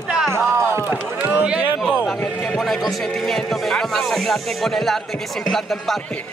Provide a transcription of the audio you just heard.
Tiempo. En el tiempo no hay consentimiento, vengo a masacrarte con el arte que se implanta en parque.